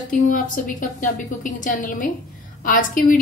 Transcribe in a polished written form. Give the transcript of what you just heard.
करती हूँ आप सभी का पंजाबी कुकिंग चैनल में। आज की वीडियो।